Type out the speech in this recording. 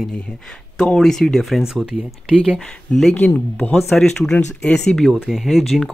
नहीं है, थोड़ी सी डिफरेंस होती है, ठीक है। लेकिन बहुत सारे स्टूडेंट्स ऐसे भी होते हैं जिनको